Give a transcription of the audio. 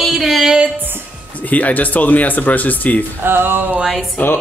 Ate it. I just told him he has to brush his teeth. Oh, I see. Oh.